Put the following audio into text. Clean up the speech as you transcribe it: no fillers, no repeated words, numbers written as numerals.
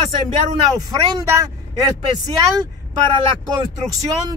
A enviar una ofrenda especial para la construcción.